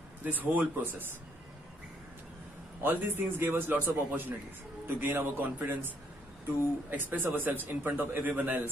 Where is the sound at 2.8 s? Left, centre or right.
Right.